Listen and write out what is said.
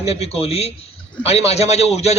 पिकवली आणि माझ्या माझ्या ऊर्जा.